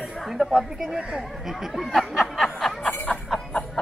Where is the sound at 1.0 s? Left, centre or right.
Centre.